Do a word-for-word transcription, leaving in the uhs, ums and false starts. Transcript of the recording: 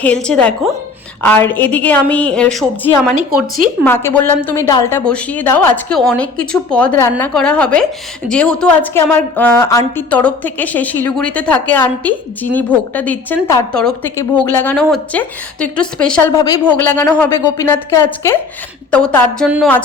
খেলছে দেখো। আর এদিকে আমি সবজি আমানি করছি। মাকে বললাম তুমি ডালটা বসিয়ে দাও, আজকে অনেক কিছু পদ রান্না করা হবে। যেহেতু আজকে আমার আন্টির তরফ থেকে, সে শিলিগুড়িতে থাকে আন্টি, যিনি ভোগটা দিচ্ছেন তার তরফ থেকে ভোগ লাগানো হচ্ছে, তো একটু স্পেশালভাবেই ভোগ লাগানো হবে গোপীনাথকে আজকে। তো তার জন্য।